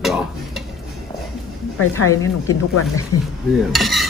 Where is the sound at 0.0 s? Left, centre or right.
Centre.